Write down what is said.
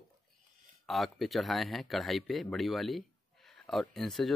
आग पे चढ़ाए हैं, कढ़ाई पे बड़ी वाली, और इनसे जो।